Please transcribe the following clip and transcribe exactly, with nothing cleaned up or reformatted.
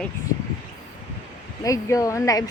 Medyo na.